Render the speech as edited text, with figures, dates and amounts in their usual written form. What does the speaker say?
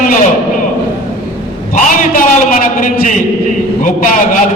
భావితరాలు మన గురించి గొప్ప కాదు.